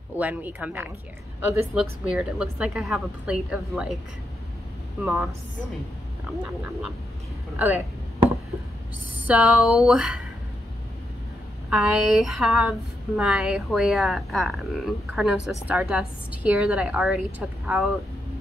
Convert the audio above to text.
when we come back here. Oh, this looks weird. It looks like I have a plate of like moss. Yummy. Nom, nom, nom, nom. Okay, so I have my Hoya Carnosa Stardust here that I already took out.